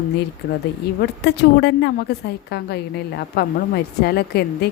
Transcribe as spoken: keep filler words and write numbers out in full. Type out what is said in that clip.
വന്നിരിക്കുന്നത്. ഇവിടുത്തെ ചൂട് തന്നെ നമുക്ക് സഹിക്കാൻ കഴിയണില്ല. അപ്പം നമ്മൾ മരിച്ചാലൊക്കെ എന്തേ?